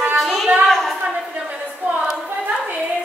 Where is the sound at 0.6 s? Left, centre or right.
Centre.